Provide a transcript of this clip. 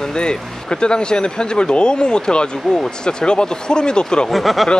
그때 당시에는 편집을 너무 못해가지고 진짜 제가 봐도 소름이 돋더라고요.